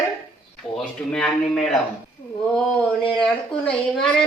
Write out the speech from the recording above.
Post మ్యాన్ని madam. ఓ, నేను అనుకున్న విమానం.